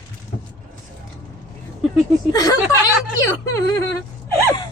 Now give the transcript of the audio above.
Thank you.